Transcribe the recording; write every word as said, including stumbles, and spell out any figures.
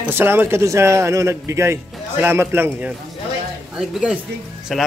Pasalamat ka dun sa ano nagbigay. Salamat lang. Yan. Ang nagbigay. Salamat.